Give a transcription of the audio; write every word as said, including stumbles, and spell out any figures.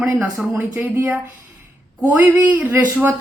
نشر ہونی چاہیدی آ۔ کوئی وی رشوت۔